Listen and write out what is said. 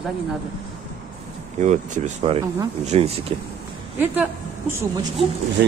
Не надо. И вот тебе, смотри, джинсики. Это у сумочку.